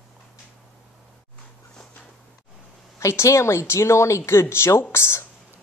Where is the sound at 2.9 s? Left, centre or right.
Left.